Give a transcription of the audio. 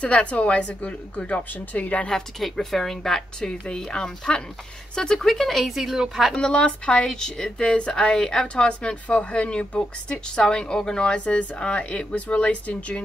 So that's always a good option too. You don't have to keep referring back to the pattern. So it's a quick and easy little pattern. On the last page, there's a advertisement for her new book, Stitch Sewing Organisers. It was released in June.